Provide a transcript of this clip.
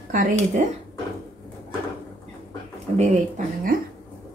கரையுது, அப்படியே வெயிட் பண்ணுங்கள்.